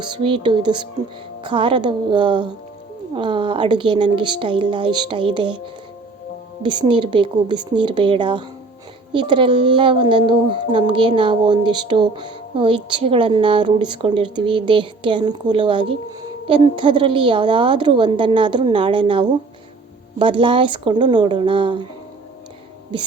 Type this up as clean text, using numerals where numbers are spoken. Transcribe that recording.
Sweet, ಇದು ಖಾರದ ಅಡುಗೆ ನನಗಿಷ್ಟ ಇಲ್ಲ, ಇಷ್ಟ ಇದೆ, ಬಿಸಿನೀರು ಬೇಕು, ಬಿಸಿನೀರು ಬೇಡ, ಈ ಥರ ಎಲ್ಲ ಒಂದೊಂದು ನಮಗೆ ನಾವು ಒಂದಿಷ್ಟು ಇಚ್ಛೆಗಳನ್ನು ರೂಢಿಸ್ಕೊಂಡಿರ್ತೀವಿ ದೇಹಕ್ಕೆ ಅನುಕೂಲವಾಗಿ. ಎಂಥದ್ರಲ್ಲಿ ಯಾವುದಾದ್ರೂ ಒಂದನ್ನಾದರೂ ನಾಳೆ ನಾವು ಬದಲಾಯಿಸ್ಕೊಂಡು ನೋಡೋಣ.